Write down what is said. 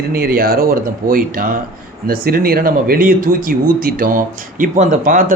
சிறுநீர் யாரோ ஒருத்தன் போயிட்டான், இந்த சிறுநீரை நம்ம வெளியே தூக்கி ஊற்றிட்டோம். இப்போ அந்த பாத்திரம்.